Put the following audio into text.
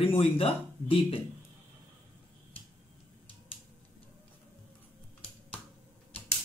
Removing the D pin.